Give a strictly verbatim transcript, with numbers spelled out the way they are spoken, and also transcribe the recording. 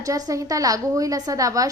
आचारसंहिता लागू होईल असा दावा.